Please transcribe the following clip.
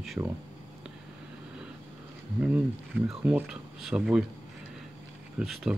Ничего. Мехмод собой представляет.